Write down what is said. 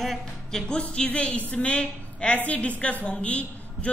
है कि कुछ चीजें इसमें ऐसी डिस्कस होंगी जो।